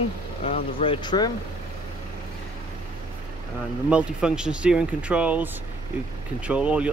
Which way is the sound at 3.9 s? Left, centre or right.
Centre.